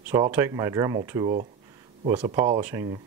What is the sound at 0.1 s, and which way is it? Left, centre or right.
Speech, centre.